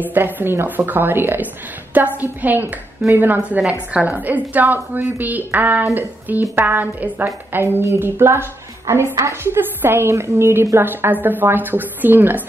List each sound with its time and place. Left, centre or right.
0.0 s a woman's voice: right